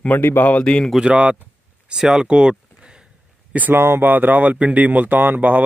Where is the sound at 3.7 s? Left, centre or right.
Right.